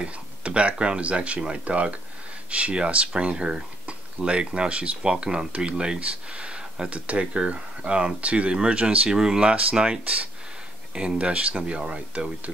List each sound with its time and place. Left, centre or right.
0.0 s speech: right
9.1 s speech: centre